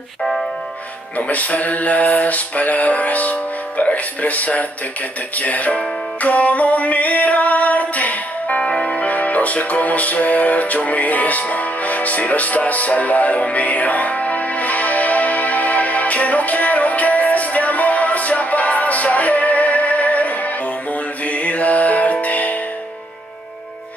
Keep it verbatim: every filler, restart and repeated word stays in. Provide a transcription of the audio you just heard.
No me salen las palabras para expresarte que te quiero. Cómo mirarte, no sé cómo ser yo mismo si no estás al lado mío. Que no quiero que este amor sea pasajero. Cómo olvidarte.